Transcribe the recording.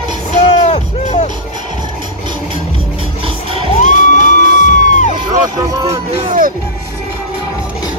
Саша! Леша молодец!